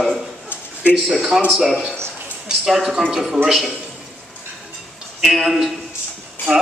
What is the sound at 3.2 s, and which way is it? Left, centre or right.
Speech, centre.